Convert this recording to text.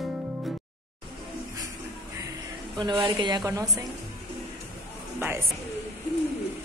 Un lugar que ya conocen. Bye.